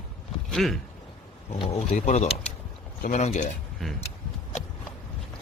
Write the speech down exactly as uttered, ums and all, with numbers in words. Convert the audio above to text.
응. 어, 어 되게 빠르다. 쪼매난 게. 응.